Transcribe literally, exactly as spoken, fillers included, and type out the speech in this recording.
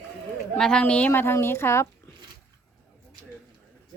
มาทางนี้มาทางนี้ครับ